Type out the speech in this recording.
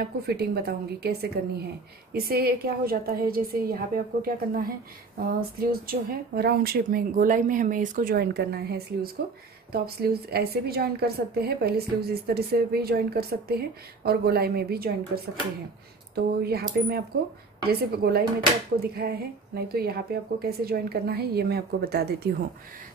आपको फिटिंग बताऊंगी कैसे करनी है। इससे क्या हो जाता है, जैसे यहाँ पे आपको क्या करना है, स्लीव्स जो है राउंड शेप में, गोलाई में हमें इसको ज्वाइन करना है स्लीव्स को। तो आप स्लीव्स ऐसे भी ज्वाइन कर सकते हैं, पहले स्लीव्स इस तरह से भी ज्वाइन कर सकते हैं और गोलाई में भी ज्वाइन कर सकते हैं। तो यहाँ पे मैं आपको जैसे गोलाई में तो आपको दिखाया है, नहीं तो यहाँ पे आपको कैसे ज्वाइन करना है ये मैं आपको बता देती हूँ।